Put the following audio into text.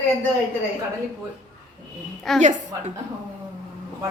എന്ത് കഴിച്ചേ? കടലിൽ പോയി. യെസ്.